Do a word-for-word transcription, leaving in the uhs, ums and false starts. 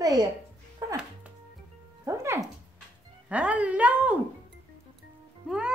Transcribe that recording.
Ben je? Kom maar. Kom dan. Hallo.